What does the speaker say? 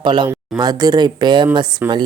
பழம், மதுரை ஃபேமஸ்.